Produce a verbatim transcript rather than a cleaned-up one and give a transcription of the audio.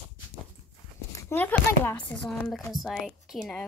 I'm gonna put my glasses on because, like, you know.